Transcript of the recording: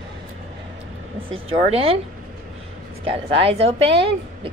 This is Jordan. He's got his eyes open.